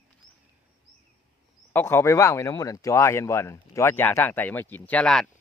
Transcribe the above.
เอาเขาไปว่างไว้น้ำมันนั่นจอเห็นบ่นั่นจอจากทางไต่มากินฉลาด